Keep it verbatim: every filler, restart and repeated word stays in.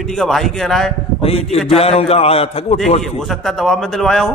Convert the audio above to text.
बेटी का भाई कह रहा है और बेटी का बयान उनका आया था कि वो देखिए, हो सकता है दबाव में दिलवाया हो।